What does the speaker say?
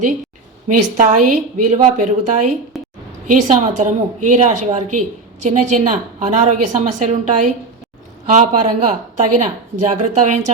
మీ స్థాయి విలువ పెరుగుతాయి. ఈ సంవత్సరము ఈ రాశి వారికి చిన్న చిన్న అనారోగ్య సమస్యలు ఉంటాయి. ఆ పరంగా తగిన జాగ్రత్త వహించండి.